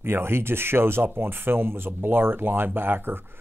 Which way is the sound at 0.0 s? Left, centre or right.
Right.